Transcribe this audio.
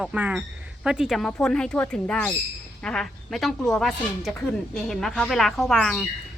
ออกมา เพื่อที่จะมาพ่นให้ทั่วถึงได้นะคะ ไม่ต้องกลัวว่าสนิมจะขึ้นเนี่ยเห็นไหมคะเวลาเขาวาง